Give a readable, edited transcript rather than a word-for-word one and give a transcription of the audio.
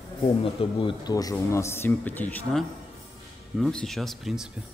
Комната будет тоже у нас симпатичная. Ну, сейчас, в принципе,